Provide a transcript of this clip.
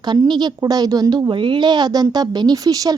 ಕಣ್ಣಿಗೆ ಕೂಡ ಇದೊಂದು ಒಳ್ಳೆಯದಂಥ ಬೆನಿಫಿಷಿಯಲ್.